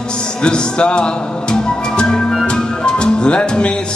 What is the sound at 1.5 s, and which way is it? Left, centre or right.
Music, centre.